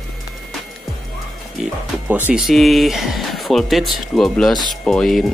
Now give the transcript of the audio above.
Itu posisi voltage 12.6.